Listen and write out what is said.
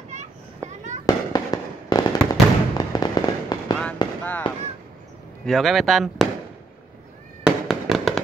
Mantap. Ya oke wetan.